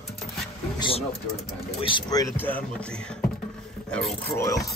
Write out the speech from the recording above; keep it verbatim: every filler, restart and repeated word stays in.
Went up during the pandemic. We sprayed it down with the AeroKroil.